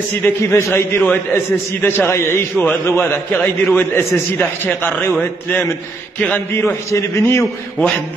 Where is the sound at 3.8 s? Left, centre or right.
Left.